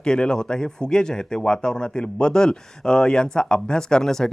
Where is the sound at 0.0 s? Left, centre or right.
Centre.